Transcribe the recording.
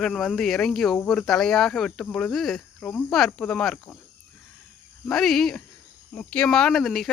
வந்து இறங்கி ஒவ்வொரு தலையாக வெட்டும் பொழுது ரொம்ப அற்புதமாக இருக்கும். அது மாதிரி முக்கியமான இந்த.